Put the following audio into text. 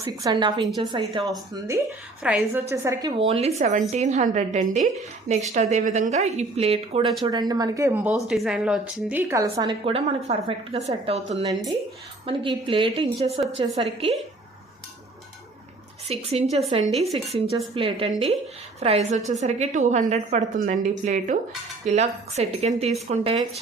6.5 inches అయితే వస్తుంది. Price వచ్చేసరికి ఓన్లీ 1700 అండి. నెక్స్ట్ అదేవిధంగా ఈ ప్లేట్ కూడా చూడండి, మనకి ఎంబోస్ డిజైన్లో వచ్చింది. ఈ కలసానికి కూడా మనకి పర్ఫెక్ట్గా సెట్ అవుతుందండి. మనకి ఈ ప్లేట్ ఇంచెస్ వచ్చేసరికి 6 ఇంచెస్ అండి. 6 ఇంచెస్ ప్లేట్ అండి. ప్రైస్ వచ్చేసరికి 200 పడుతుందండి ఈ ప్లేటు. ఇలా సెట్ కింద తీసుకుంటే.